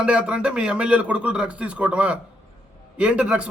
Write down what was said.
దండయాత్ర అంటే మీ ఎమ్మెల్యేల కొడుకులు డ్రగ్స్ తీసుకోవటమా? ఏంటి డ్రగ్స్?